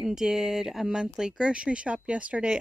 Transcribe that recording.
And did a monthly grocery shop yesterday.